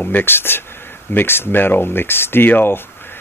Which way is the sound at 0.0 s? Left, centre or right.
Left.